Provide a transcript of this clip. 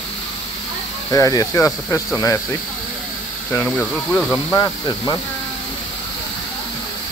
The idea, see that's the piston there, see? Turning the wheels. Those wheels are massive, man.